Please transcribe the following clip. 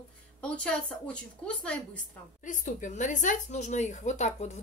Получается очень вкусно и быстро. Приступим. Нарезать нужно их вот так вот.